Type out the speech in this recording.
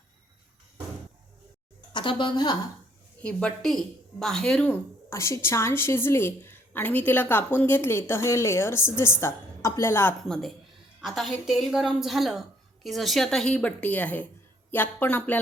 आता बघा, ही बट्टी बाहेरून अशी छान शिजली आणि मी तिला कापून घेतली तर हे लेयर्स दिसतात आपल्याला आतमध्ये. आता हे तेल गरम झालं की जशी आता ही बट्टी आहे, यात पण आपल्याला.